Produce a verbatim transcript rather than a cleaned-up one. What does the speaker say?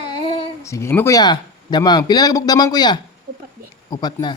Sige, imo kuya. Damang. Pila na kabuk damang, kuya? Upat di. Upat na.